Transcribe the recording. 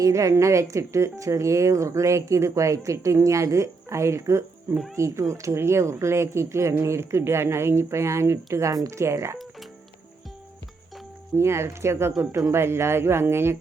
എണ്ണ വെച്ചിട്ട് ചെറിയ ഉരുളയാക്കി ഇത് കുഴച്ചിട്ട് ഇനി അത് അതിലേക്ക് മുക്കിയിട്ട് ചെറിയ ഉരുളയാക്കിയിട്ട് എണ്ണയിലേക്ക് ഇടുകയാണ്. അത് ഇനിയിപ്പോൾ ഞാൻ ഇട്ട് കാണിച്ചു തരാം. ഇനി ഇറച്ചിയൊക്കെ കിട്ടുമ്പോൾ എല്ലാവരും അങ്ങനെ.